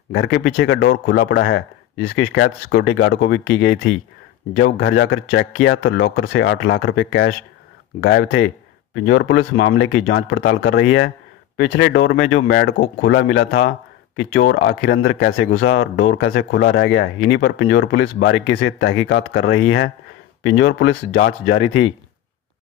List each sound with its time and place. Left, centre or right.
0.1 s speech: left
4.6 s speech: left
5.5 s speech: left